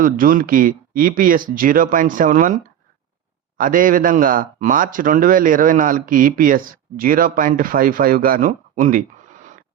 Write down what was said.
జూన్కి EPS 0.71, అదేవిధంగా మార్చి 2024కి EPS 0.55 గాను ఉంది.